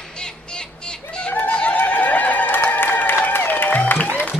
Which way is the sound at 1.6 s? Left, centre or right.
Left.